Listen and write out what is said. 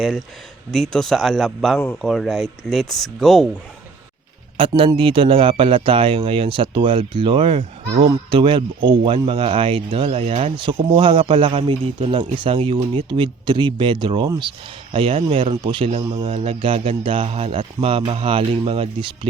Dito sa Alabang. Alright, let's go! At nandito na nga pala tayo ngayon sa 12th floor, room 1201 mga idol. Ayan. So kumuha nga pala kami dito ng isang unit with 3 bedrooms. Ayan, meron po silang mga nagagandahan at mamahaling mga display.